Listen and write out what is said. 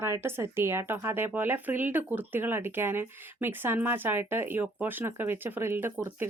ആയിട്ട് സെറ്റ് ചെയ്യാം കേട്ടോ. അതേപോലെ ഫ്രിൽഡ് കുർത്തികൾ അടിക്കാൻ mix and match ആയിട്ട് യോക്ക് പോർഷനൊക്കെ വെച്ച് ഫ്രിൽഡ് കുർത്തി.